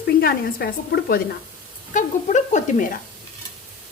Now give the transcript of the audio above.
Spring onions వేస్తాం. గుప్పుడు పుదీనా, ఒక గుప్పుడు కొత్తిమీర.